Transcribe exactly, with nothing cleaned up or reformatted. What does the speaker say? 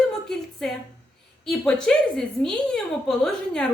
Кільце і по черзі змінюємо положення.